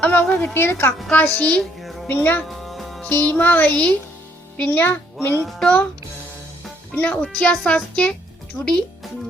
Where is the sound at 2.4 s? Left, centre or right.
Centre.